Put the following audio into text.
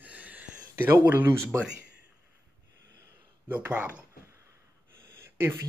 They don't want to lose money. No problem. If